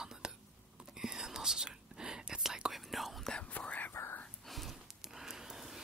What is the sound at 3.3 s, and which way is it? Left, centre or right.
Whispering, left.